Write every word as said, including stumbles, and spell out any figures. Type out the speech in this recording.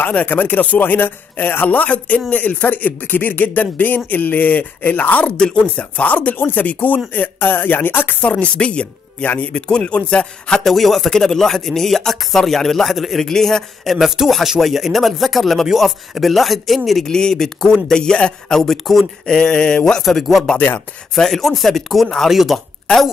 معانا كمان كده الصورة هنا، هنلاحظ ان الفرق كبير جدا بين العرض الأنثى. فعرض الأنثى بيكون يعني أكثر نسبيا، يعني بتكون الأنثى حتى وهي واقفة كده بنلاحظ ان هي أكثر، يعني بنلاحظ رجليها مفتوحة شوية، إنما الذكر لما بيقف بنلاحظ ان رجليه بتكون ضيقه أو بتكون واقفة بجوار بعضها. فالانثى بتكون عريضة أو.